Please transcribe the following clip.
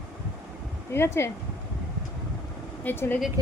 ঠিক আছে? এই ছেলেকে।